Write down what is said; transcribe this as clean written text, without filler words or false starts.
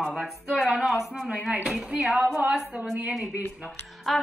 Novac. To je ono osnovno i najbitnije, a ovo ostalo nije ni bitno. Ali